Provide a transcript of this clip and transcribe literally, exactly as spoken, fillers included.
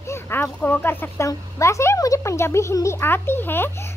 आपको वो कर सकता हूँ। वैसे मुझे पंजाबी हिंदी आती है।